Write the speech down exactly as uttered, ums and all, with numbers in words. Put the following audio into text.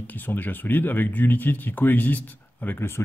Qui sont déjà solides, avec du liquide qui coexiste avec le solide.